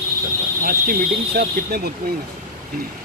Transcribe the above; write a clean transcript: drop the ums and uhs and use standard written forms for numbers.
आज की मीटिंग से आप कितने मुतमईन हैं?